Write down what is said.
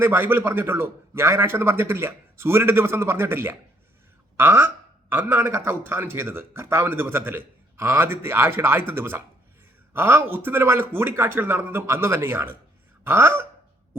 Bible പറഞ്ഞിട്ടുള്ളൂ. ഞായറാഴ്ച എന്ന് പറഞ്ഞിട്ടില്ല, സൂര്യന്റെ ദിവസം എന്ന് പറഞ്ഞിട്ടില്ല. അന്നാണ് കർത്താവ് ഉത്ഥാനം ചെയ്തത്. കർത്താവിന്റെ ദിവസത്തിൽ, ആദ്യത്തെ ആഴ്ചയുടെ ആദ്യത്തെ ദിവസം. ആ ഉത്ഥിതനുമായുള്ള കൂടിക്കാഴ്ചകൾ നടന്നതും അന്ന് തന്നെയാണ്. ആ.